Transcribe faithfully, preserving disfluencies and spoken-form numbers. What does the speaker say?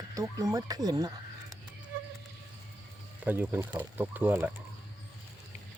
ตกอยู่เมื่อคืนเนาะ พายุเพิ่นเข้าตกทั่วแหละ